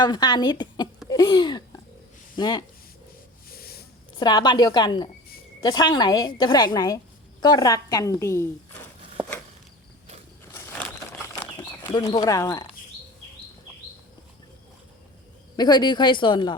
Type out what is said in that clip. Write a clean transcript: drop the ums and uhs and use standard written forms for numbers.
พาณิชย์ นะ สถาบันเดียวกัน จะช่างไหน จะแผนกไหน ก็รักกันดี รุ่นพวกเราอะ ไม่ค่อยดื้อค่อยซนหรอก